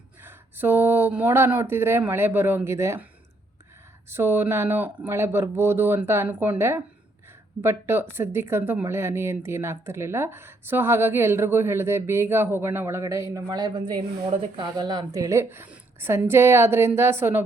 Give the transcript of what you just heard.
So ಮೋಡ ನೋಡ್ತಿದ್ರೆ ಮಳೆ ಬರೋಂಗಿದೆ. ಸೊ ನಾನು ಮಳೆ ಬರ್ಬೋದು ಅಂತ ಅಂದ್ಕೊಂಡೆ, ಬಟ್ ಸದ್ಯಕ್ಕಂತೂ ಮಳೆ ಹನಿ ಅಂತ ಏನಾಗ್ತಿರ್ಲಿಲ್ಲ. ಸೊ ಹಾಗಾಗಿ ಎಲ್ರಿಗೂ ಹೇಳಿದೆ, ಬೇಗ ಹೋಗೋಣ ಒಳಗಡೆ, ಇನ್ನು ಮಳೆ ಬಂದರೆ ಏನು ನೋಡೋದಕ್ಕಾಗಲ್ಲ ಅಂತೇಳಿ. ಸಂಜೆ ಆದ್ದರಿಂದ ಸೊ ನಾವು.